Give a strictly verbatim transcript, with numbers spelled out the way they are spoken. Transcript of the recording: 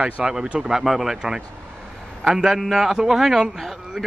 K site where we talk about mobile electronics. And then uh, I thought, well, hang on, the